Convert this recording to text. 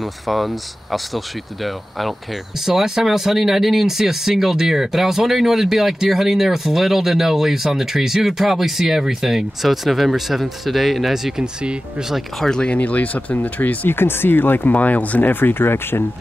With fawns, I'll still shoot the doe. I don't care. So last time I was hunting, I didn't even see a single deer, but I was wondering what it'd be like deer hunting there with little to no leaves on the trees. You could probably see everything. So it's November 7th today, and as you can see, there's like hardly any leaves up in the trees. You can see like miles in every direction.